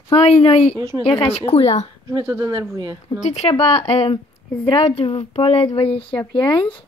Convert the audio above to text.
No i jakaś kula. Już mnie to denerwuje. No. Tu trzeba zdrać w pole 25.